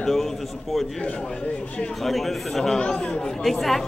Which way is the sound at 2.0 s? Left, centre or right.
Centre.